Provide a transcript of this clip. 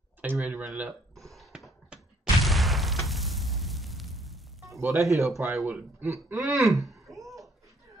Are you ready to run it up? Well, that hill probably would have.